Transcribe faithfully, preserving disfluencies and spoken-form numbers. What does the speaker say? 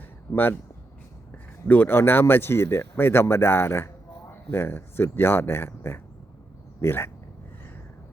มา ดูดเอาน้ำมาฉีดเนี่ยไม่ธรรมดานะ นะสุดยอดนะฮะนะ นี่แหละ